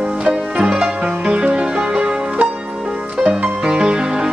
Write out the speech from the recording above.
(no speech)